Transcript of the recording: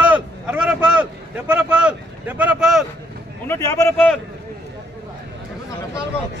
60 రూపాయలు, 70 రూపాయలు, 70 రూపాయలు, 350 రూపాయలు.